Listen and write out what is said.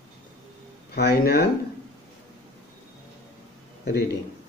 Final reading.